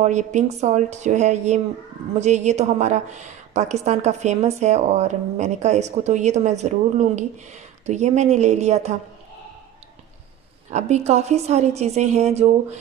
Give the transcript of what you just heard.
और ये pink salt जो है ये मुझे, ये तो हमारा पाकिस्तान का फ़ेमस है और मैंने कहा इसको तो ये तो मैं ज़रूर लूँगी, तो ये मैंने ले लिया था। अभी काफ़ी सारी चीज़ें हैं जो।